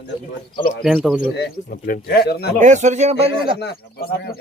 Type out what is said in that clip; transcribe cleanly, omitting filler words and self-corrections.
Plane ತಗೊಳ್ಳಿ. ಏ ಸುರೇಶ್.